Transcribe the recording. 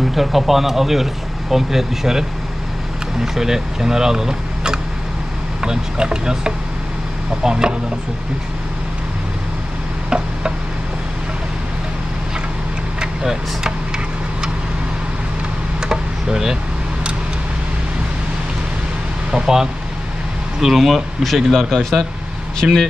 Karbüratör kapağını alıyoruz. Komple dışarı. Bunu şöyle kenara alalım. Buradan çıkartacağız. Kapağın vidalarını söktük. Evet. Şöyle. Kapağın durumu bu şekilde arkadaşlar. Şimdi